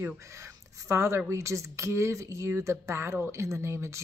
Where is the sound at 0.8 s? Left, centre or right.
Right.